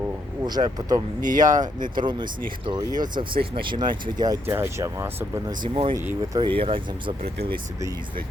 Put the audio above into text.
вже потім ні я не тронусь, ніхто. І оце всіх починають витягати тягачами, особливо зимою, і в итоге іранцям запретили сюди їздити.